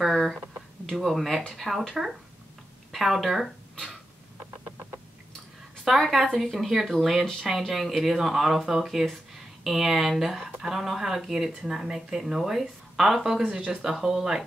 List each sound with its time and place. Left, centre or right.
0.0 s a sound: centre
0.8 s speech: centre
5.9 s speech: centre
13.6 s speech: centre